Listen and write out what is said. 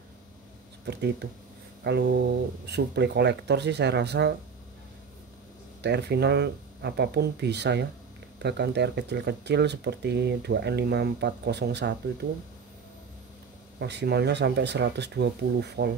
Seperti itu. Kalau suplai kolektor sih saya rasa TR final apapun bisa ya. Bahkan TR kecil-kecil seperti 2N5401 itu maksimalnya sampai 120 volt.